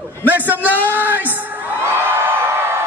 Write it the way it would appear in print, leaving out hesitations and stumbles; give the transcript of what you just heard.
Make some noise!